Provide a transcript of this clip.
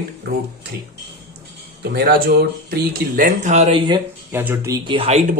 √3। तो मेरा जो ट्री की लेंथ आ रही है या जो ट्री की हाइट।